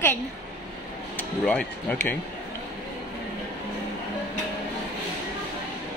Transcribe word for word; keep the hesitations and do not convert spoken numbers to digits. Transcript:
Chicken. Right, okay.